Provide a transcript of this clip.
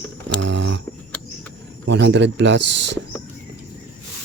100 plus.